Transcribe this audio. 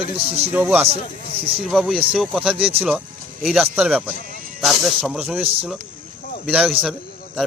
কিন্তু শিশিরবাবু আসে, শিশিরবাবু এসেও কথা দিয়েছিল এই রাস্তার ব্যাপারে। তারপরে সমরেশবাবু এসেছিলো বিধায়ক হিসাবে। তার।